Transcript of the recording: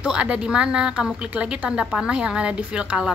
Itu ada di mana? Kamu klik lagi tanda panah yang ada di fill color.